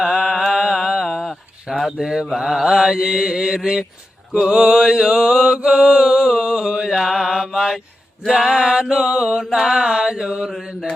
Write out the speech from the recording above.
সাদে ভাইয়ের কয় গো আমায় জানো নায়র।